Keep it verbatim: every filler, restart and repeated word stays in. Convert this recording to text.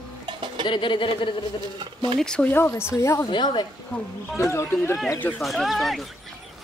इधर इधर इधर इधर इधर इधर। मालिक सोया हुआ है, सोया हुआ है। सोया हुआ है। चलो जाओ तुम उधर बैठ जाओ, साथ जाओ, साथ जाओ।